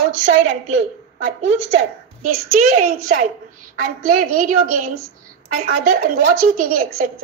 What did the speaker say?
Outside and play, but instead they stay inside and play video games and watching TV, etc.